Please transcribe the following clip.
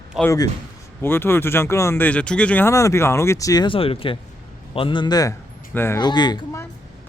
아, 여기 목요일 토요일 두 장 끊었는데 이제 두 개 중에 하나는 비가 안 오겠지 해서 이렇게 왔는데, 네, 여기 그만.